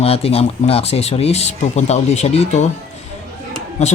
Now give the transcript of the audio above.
Ating mga accessories. Pupunta uli siya dito.